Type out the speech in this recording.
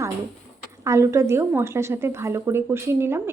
আলুটা দিয়েও মশলার সাথে ভালো করে কষিয়ে নিলাম।